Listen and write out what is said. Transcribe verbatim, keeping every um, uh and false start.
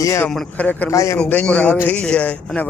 છે, પણ ખરેખર કાયમ દન્યું થઈ જાય. અને.